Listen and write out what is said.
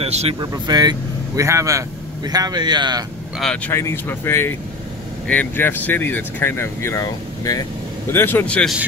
A super buffet. We have a Chinese buffet in Jeff City that's kind of, you know, meh. But this one says.